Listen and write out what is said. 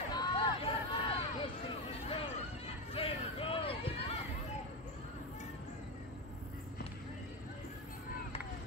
Christian, let's go. Jayla, go.